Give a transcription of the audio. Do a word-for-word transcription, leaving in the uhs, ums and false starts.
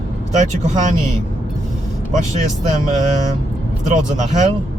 Witajcie, kochani. Właśnie jestem e, w drodze na Hel.